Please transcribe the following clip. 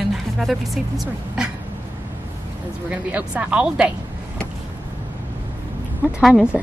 And I'd rather be safe than sorry. Because we're going to be outside all day. What time is it?